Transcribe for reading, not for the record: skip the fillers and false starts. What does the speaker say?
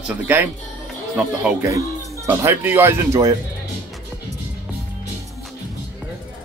Of the game. It's not the whole game, but hopefully you guys enjoy it.